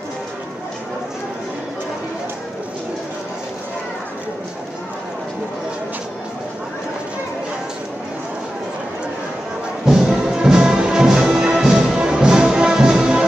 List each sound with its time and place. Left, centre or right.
9.8 s music: centre